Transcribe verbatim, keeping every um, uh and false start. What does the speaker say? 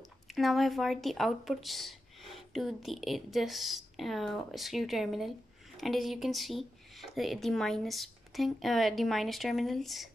Now I've wired the outputs to the this uh, screw terminal, and as you can see, the, the minus thing, uh, the minus terminals.